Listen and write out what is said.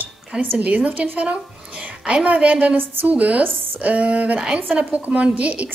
Kann ich es denn lesen auf die Entfernung? Einmal während deines Zuges, wenn eins deiner Pokémon GX